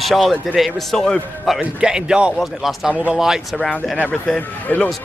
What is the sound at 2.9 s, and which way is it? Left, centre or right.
Speech, centre.